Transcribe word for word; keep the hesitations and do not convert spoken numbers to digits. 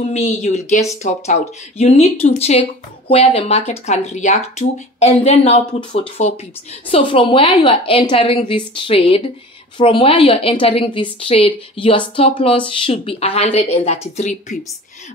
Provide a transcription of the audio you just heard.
Me, you will get stopped out. You need to check where the market can react to and then now put forty-four pips. So from where you are entering this trade, from where you are entering this trade, your stop loss should be a hundred and thirty-three pips.